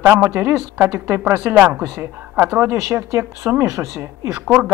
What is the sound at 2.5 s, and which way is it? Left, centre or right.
Speech, right.